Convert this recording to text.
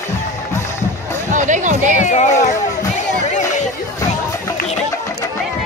Oh, they gonna dance.